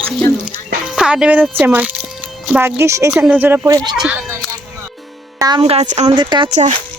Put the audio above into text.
পা ডেবে যাচ্ছে আমার। ভাগ্যিস এই স্যান্ডেল জোড়া পরে আসছি। আম গাছ আমাদের কাঁচা।